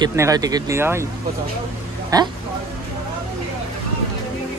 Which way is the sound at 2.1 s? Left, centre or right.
Centre.